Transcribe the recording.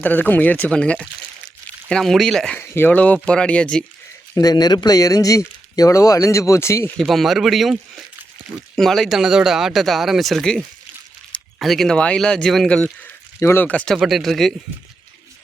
காப்பாற்றுறதுக்கு முயற்சி பண்ணுங்கள். ஏன்னா முடியல, எவ்வளவோ போராடியாச்சு. இந்த நெருப்பில் எரிஞ்சு எவ்வளவோ அழிஞ்சு போச்சு. இப்போ மறுபடியும் மழை தனதோட ஆட்டத்தை ஆரம்பிச்சிருக்கு. அதுக்கு இந்த வாயிலா ஜீவன்கள் இவ்வளோ கஷ்டப்பட்டுட்ருக்கு.